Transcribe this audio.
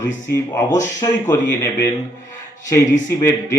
Receive অবশ্যই করিয়ে নেবেন। সেই রিসিভের।